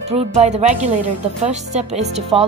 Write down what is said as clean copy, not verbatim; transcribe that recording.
Approved by the regulator, the first step is to follow.